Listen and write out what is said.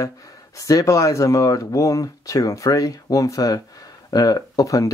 Stabilizer mode 1, 2 and 3, one for up and